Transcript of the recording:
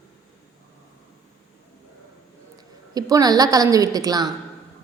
இப்போது நல்லா கலந்து விட்டுக்கலாம்.